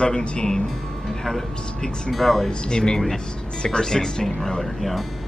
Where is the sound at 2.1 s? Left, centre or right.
Centre.